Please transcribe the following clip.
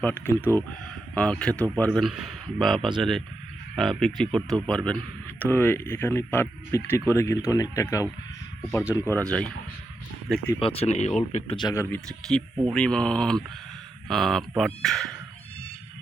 পাট কিন্তু খেতেও পারবেন বা বাজারে বিক্রি করতেও পারবেন। তো এখানে পাট বিক্রি করে কিন্তু অনেক টাকা উপার্জন করা যায়। দেখতেই পাচ্ছেন এই অল্প একটু জায়গার ভিতরে কি পরিমাণ পাট।